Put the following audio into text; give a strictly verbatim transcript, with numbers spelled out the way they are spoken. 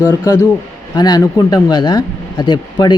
దొరకదు అని అనుకుంటాం కదా, అది ఎప్పటికి.